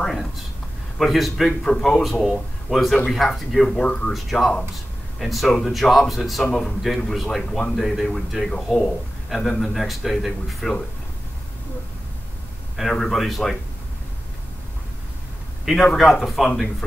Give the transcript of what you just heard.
Friends. But his big proposal was that we have to give workers jobs. And so the jobs that some of them did was like one day they would dig a hole and then the next day they would fill it. And everybody's like, he never got the funding for